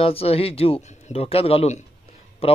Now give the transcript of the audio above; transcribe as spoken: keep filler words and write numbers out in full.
जीव धोक्यात घालून.